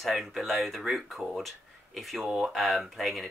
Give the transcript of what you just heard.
Tone below the root chord if you're playing in a